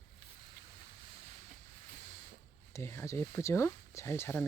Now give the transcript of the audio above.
네, 아주 예쁘죠? 잘 자라면.